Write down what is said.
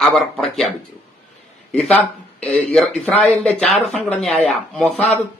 അവർ പ്രഖ്യാപിച്ചു. ഇസ്രായേലിന്റെ ചാരസംഘടനയായ മൊസാദ്.